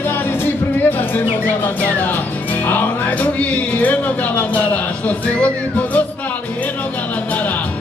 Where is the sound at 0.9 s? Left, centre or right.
Left.